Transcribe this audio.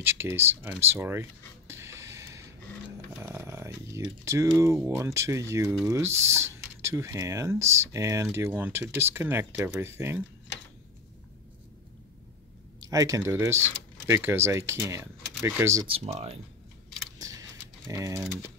Which case, I'm sorry. You do want to use two hands and you want to disconnect everything. I can do this because I can, because it's mine. And